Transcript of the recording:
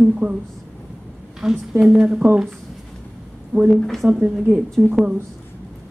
Too close. I'm standing at a post, waiting for something to get too close.